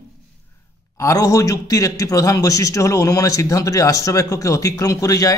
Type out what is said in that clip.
আরোহ যুক্তির একটি প্রধান বৈশিষ্ট্য হলো অনুমানের সিদ্ধান্তটি আশ্রয়বাক্যকে অতিক্রম করে যায়।